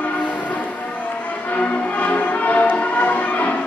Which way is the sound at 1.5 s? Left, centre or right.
Left.